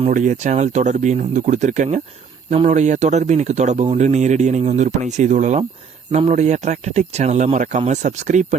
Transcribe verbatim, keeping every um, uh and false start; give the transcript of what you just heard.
நம்மளுடைய சேனல் தொடர்பு எண் வந்து கொடுத்துருக்கேங்க. நம்மளுடைய தொடர்பு எண்ணுக்கு தொடர்பு கொண்டு நேரடியாக நீங்கள் வந்து விற்பனை செய்து கொள்ளலாம். நம்மளுடைய டிராக்டர்டெக் சேனலை மறக்காமல் சப்ஸ்கிரைப்.